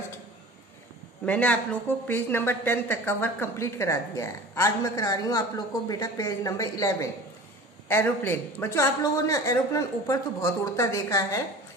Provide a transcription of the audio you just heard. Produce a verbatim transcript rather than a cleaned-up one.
मैंने आप लोगों को page number ten तक का वर्क कंप्लीट करा दिया है। आज मैं करा रही हूँ आप लोगों को बेटा page number eleven, aeroplane. बच्चों, आप लोगों ने एरोप्लेन ऊपर तो बहुत उड़ता देखा है।